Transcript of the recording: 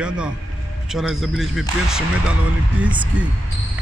Wczoraj zdobyliśmy pierwszy medal olimpijski.